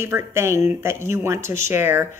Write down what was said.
Favorite thing that you want to share.